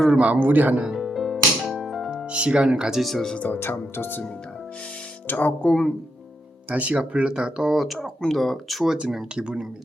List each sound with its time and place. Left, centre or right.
0.3 s speech: right
0.9 s music: centre
2.3 s speech: right
2.6 s speech: centre
3.0 s speech: centre
3.3 s speech: left
3.6 s speech: left
5.3 s speech: left
5.6 s speech: centre
6.7 s speech: right; by 7.9 s centre
8.2 s speech: centre
9.3 s speech: centre